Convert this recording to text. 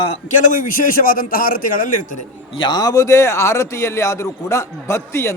ಕೆಲವು ವಿಶೇಷವಾದಂತಹ ಆರತಿಗಳಲ್ಲಿರ್ತದೆ. ಯಾವುದೇ ಆರತಿಯಲ್ಲಿ ಆದರೂ ಕೂಡ ಭಕ್ತಿಯನ್ನು.